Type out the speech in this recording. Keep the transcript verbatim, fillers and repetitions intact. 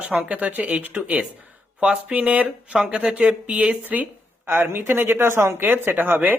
সংকেত হচ্ছে H two S. ফসফিনের সংকেত হচ্ছে পিএইচ থ্রি, আর মিথেনের যেটা সংকেত সেটা হবে।